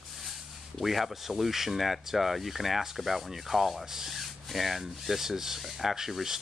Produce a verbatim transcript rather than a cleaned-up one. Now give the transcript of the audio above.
We have a solution that uh, you can ask about when you call us, and this is actually restored.